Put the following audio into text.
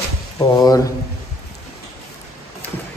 और।